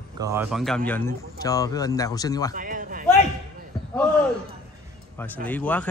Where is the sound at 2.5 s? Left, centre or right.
Right.